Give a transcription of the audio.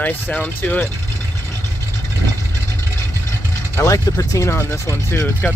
Nice sound to it. I like the patina on this one too. It's got